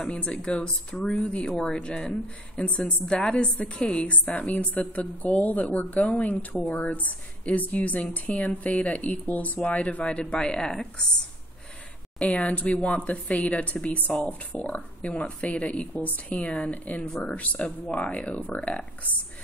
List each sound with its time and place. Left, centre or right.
0.0 s a woman's voice: centre
12.2 s a woman's voice: centre